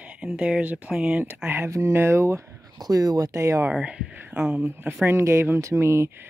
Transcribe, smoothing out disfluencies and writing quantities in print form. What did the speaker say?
And there's a plant. I have no clue what they are. A friend gave them to me.